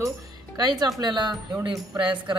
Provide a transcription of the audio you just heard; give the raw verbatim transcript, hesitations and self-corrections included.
काहीच आपल्याला एवढे प्रयास करा.